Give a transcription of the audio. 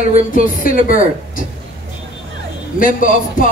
Rimple Philibert, Member of